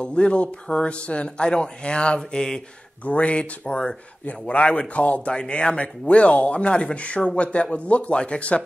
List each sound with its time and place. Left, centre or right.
0.0 s speech: left
3.1 s speech: left
5.3 s speech: left